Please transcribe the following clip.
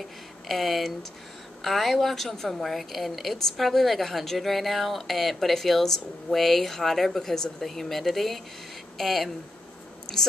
And I walked home from work and it's probably like 100 right now, but it feels way hotter because of the humidity. And so